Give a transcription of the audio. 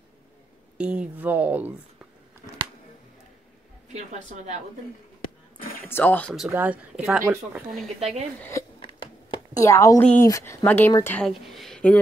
Evolve. You gonna play some of that with them? It's awesome. So guys, if I get that game, yeah, I'll leave my gamer tag in the